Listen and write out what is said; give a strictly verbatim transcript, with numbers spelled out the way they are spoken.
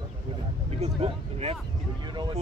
Because go, ref.